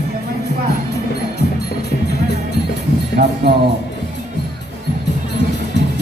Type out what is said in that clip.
ครับก็